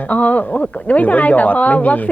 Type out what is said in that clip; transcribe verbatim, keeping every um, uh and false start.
อ๋อไม่ได้ค่ะ หรือว่าหยอด เพราะว่า ไม่มี วัค